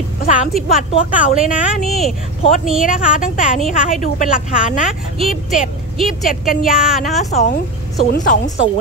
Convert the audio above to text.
30 วัตต์ตัวเก่าเลยนะนี่โพสต์นี้นะคะ ตั้งแต่นี่ค่ะให้ดูเป็นหลักฐานนะ27 กันยานะคะ2020